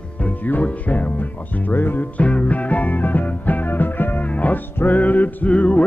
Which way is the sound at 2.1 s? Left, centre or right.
Left.